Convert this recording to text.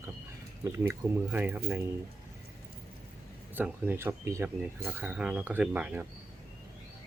ครับมันจะมีคู่มือให้ครับใน สั่งซื้อใน Shopee ครับในราคา590 บาทนะครับ